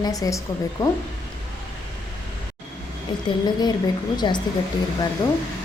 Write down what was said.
ಸೇರಿಸ್ಕೋಬೇಕು. ಇದು ತೆಳ್ಳಗೆ ಇರಬೇಕು, ಜಾಸ್ತಿ ಗಟ್ಟಿ ಇರಬಾರ್ದು.